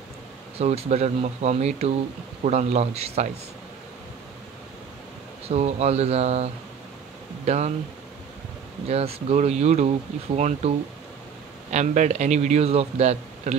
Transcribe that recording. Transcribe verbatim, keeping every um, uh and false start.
So it's better for me to put on large size. So all these are done. Just go to YouTube. If you want to embed any videos of that.